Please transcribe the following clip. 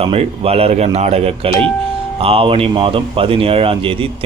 தமிழ், வளர்க நாடகக்கலை. ஆவணி மாதம் 17ஆம் தேதி.